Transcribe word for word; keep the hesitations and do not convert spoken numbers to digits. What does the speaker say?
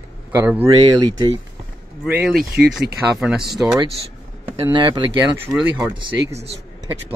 Got a really deep, really hugely cavernous storage in there, but again, it's really hard to see because it's pitch black.